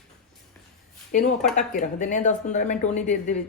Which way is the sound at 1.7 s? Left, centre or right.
Left.